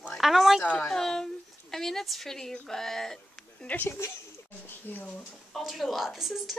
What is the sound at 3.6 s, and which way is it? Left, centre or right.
Speech, left.